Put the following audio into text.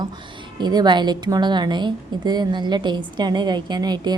ഇത് വയലറ്റ് മുളകാണ്. ഇത് നല്ല ടേസ്റ്റാണ് കഴിക്കാനായിട്ട്.